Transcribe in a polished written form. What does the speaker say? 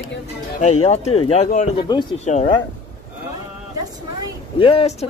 Hey, y'all too. Y'all going to the Boosie show, right? That's right. Yes.